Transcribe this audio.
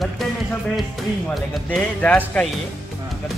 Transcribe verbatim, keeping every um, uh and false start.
गद्दे में सब है स्प्रिंग वाले गद्दे है, जास का ही है।